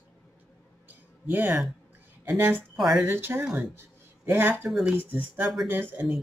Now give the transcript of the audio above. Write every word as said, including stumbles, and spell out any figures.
Yeah, and that's part of the challenge. They have to release the stubbornness and they